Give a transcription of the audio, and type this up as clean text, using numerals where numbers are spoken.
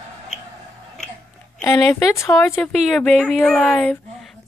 And if it's hard to feed your baby alive,